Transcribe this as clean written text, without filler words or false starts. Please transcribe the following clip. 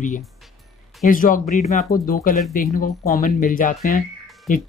है। इस dog breed में आपको दो कलर देखने को कॉमन मिल जाते हैं, एक।